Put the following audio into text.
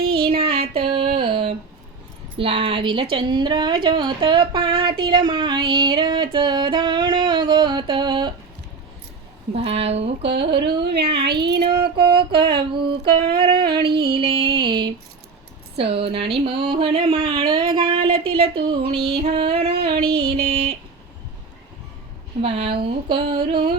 नात. लाविल चंद्र ज्योत पातील माहेरच धण गोत. भाऊ करू व्याई नको कबू करणीले. सोनाणी मोहन माळ घालतील तुणी हरणीले. भाऊ करू.